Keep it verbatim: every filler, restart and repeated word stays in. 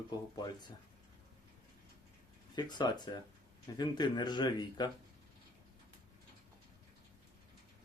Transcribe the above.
Великого пальця. Фіксація. Вінти нержавійка.